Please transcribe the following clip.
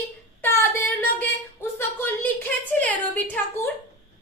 তাদের লগে उ সকল লিখেছিলে রবি ঠাকুর?